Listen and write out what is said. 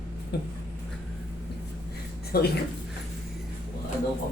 Sabi ko, ano.